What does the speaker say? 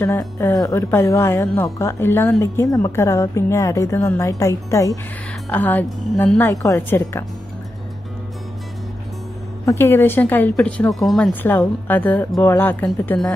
ഒരു പരുവായ നോക്കുക. ഇല്ലാന്നുണ്ടെങ്കിൽ നമുക്ക് റവ പിന്നെ ആഡ് ചെയ്ത് നന്നായി ടൈറ്റായി നന്നായി കുഴച്ചെടുക്കാം. നമുക്ക് ഏകദേശം കയ്യിൽ പിടിച്ച് നോക്കുമ്പോൾ മനസ്സിലാവും അത് ബോളാക്കാൻ പറ്റുന്ന.